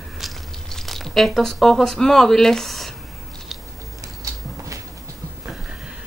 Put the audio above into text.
Estos ojos móviles.